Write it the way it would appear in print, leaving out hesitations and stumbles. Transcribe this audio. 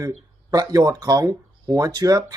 ประโยชน์ของหัวเชื้อ